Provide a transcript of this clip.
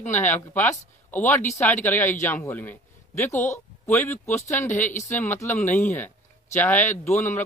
कितना है आपके पास, वह डिसाइड करेगा एग्जाम हॉल में। देखो कोई भी क्वेश्चन है इससे मतलब नहीं है, चाहे 2 नंबर।